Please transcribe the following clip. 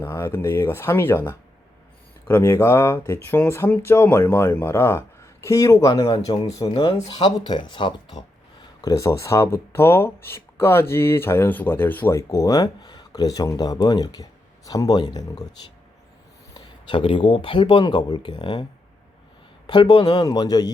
근데 얘가 3이잖아. 그럼 얘가 대충 3점 얼마 얼마라 k로 가능한 정수는 4부터야. 4부터. 그래서 4부터 10까지 자연수가 될 수가 있고, 그래서 정답은 이렇게 3번이 되는 거지. 자, 그리고 8번 가볼게. 8번은 먼저.